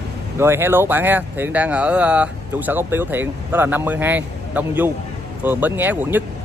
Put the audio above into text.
Rồi hello bạn ha, Thiện đang ở trụ sở công ty của Thiện, đó là 52 Đông Du, phường Bến Nghé, quận Nhất.